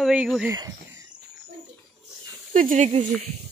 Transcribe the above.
कुछ नहीं, कुछ नहीं।